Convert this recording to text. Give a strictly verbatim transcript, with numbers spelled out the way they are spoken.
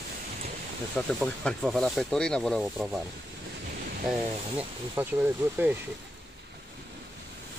Nel frattempo che arrivava la pettorina volevo provare. Eh, niente, vi faccio vedere due pesci.